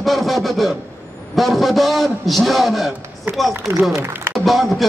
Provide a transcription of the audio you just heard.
Berxwe bidin. Berxwedan jiyan e. Spas dikim. Bang dikim.